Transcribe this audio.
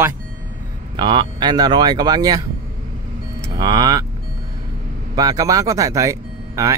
Đó, Android các bác nhé. Đó. Và các bác có thể thấy đấy,